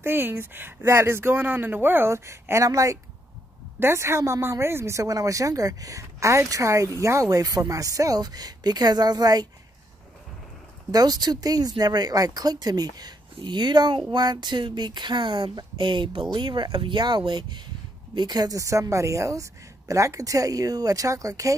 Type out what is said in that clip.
Things that is going on in the world. And I'm like, that's how my mom raised me. So when I was younger, I tried Yahweh for myself because I was like, those two things never like clicked to me. You don't want to become a believer of Yahweh because of somebody else. But I could tell you a chocolate cake.